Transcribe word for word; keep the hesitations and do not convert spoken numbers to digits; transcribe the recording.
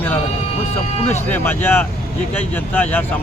मिळाला. म्हणून संपूर्ण श्रेय माझ्या जे काही जनता ह्या समाज.